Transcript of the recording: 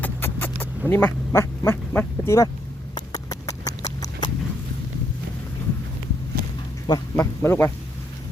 มานี่มา มา มา มา มาจีมา มา มา มาลูกมา